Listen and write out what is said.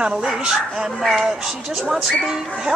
On a leash, and she just wants to be held.